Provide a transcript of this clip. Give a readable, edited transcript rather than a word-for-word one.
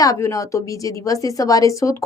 આવ્યો ન હતો. બીજે દિવસે સવારે શોધખોળ.